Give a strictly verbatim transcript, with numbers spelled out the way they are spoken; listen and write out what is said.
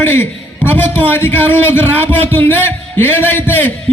ప్రభుత్వం అధికారంలోకి రాబోతుంది. ఏదైతే.